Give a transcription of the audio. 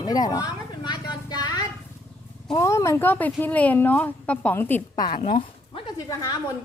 ไม่ได้เหรอ มันเป็นหมาจรจัด โอ้ยมันก็ไปพิเรนเนาะกระป๋องติดปากเนาะ มันก็สิไปหาหมน